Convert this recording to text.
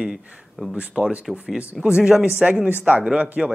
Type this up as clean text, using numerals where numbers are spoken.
Do stories que eu fiz. Inclusive já me segue no Instagram aqui, ó, vai.